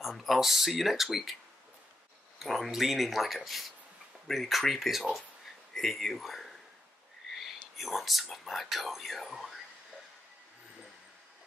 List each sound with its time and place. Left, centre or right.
0.0 s speech: centre
2.3 s speech: centre
7.3 s whispering: centre
7.7 s speech: centre